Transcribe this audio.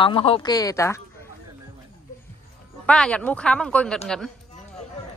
មកហូបគេតាប៉ាយ៉ាត់មូខំអង្គុយងឹតងឹត។